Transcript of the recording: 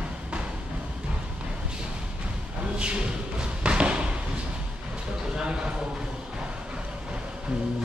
ちょっと何かこう。